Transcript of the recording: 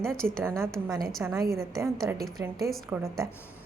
ಚಿತ್ರಾನ್ನ ತುಂಬಾ ಚೆನ್ನಾಗಿರುತ್ತೆ, ಒಂಥರ ಡಿಫ್ರೆಂಟ್ ಟೇಸ್ಟ್ ಕೊಡುತ್ತೆ.